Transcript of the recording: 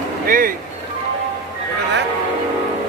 এই এটা দেখ।